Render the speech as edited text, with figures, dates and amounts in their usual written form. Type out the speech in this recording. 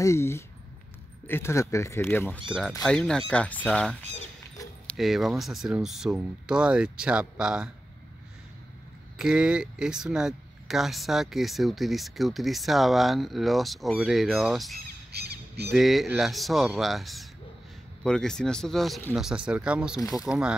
Ahí, esto es lo que les quería mostrar. Hay una casa, vamos a hacer un zoom, toda de chapa, que es una casa que utilizaban los obreros de las zorras. Porque si nosotros nos acercamos un poco más,